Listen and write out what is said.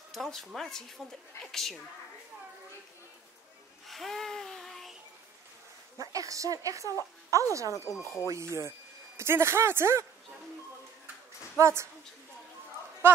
Transformatie van de Action. Hi. Maar echt, ze zijn echt alles aan het omgooien hier. Heb je het in de gaten? Wat? Wat?